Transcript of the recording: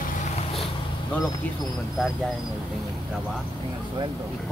No lo quiso aumentar ya en el trabajo. En el sueldo.